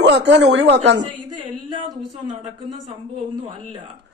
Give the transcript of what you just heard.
ഒഴിവാക്കാൻ. ഇത് എല്ലാ ദിവസവും നടക്കുന്ന സംഭവമൊന്നും അല്ല.